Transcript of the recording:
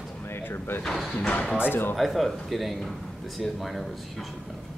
Major, but you know, I can still. I thought getting the CS minor was hugely beneficial.